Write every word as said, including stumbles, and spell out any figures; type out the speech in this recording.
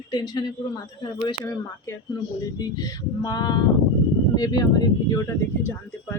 টেনশানে পুরো মাথা খারাপ হয়ে গেছে। আমি মাকে এখনও বলিনি, মা মেবি আমার এই ভিডিওটা দেখে জানতে পারবে।